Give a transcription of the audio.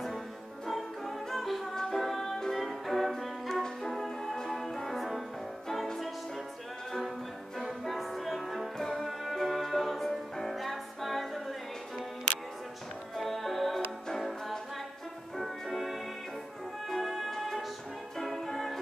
Won't go to Harlem and Urban Echoes. Won't dish the dirt with the rest of the girls. That's why the lady's a tramp. I like the free, fresh wind in my